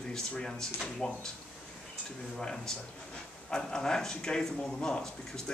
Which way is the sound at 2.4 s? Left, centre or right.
Centre.